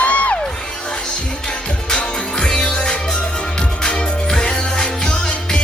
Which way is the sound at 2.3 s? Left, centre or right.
Centre.